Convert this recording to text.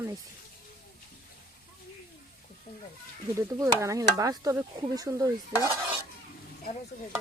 বানাইছি। ভিডিও তো বোঝা যায় না, কিন্তু বাস্তবে খুবই সুন্দর হয়েছে।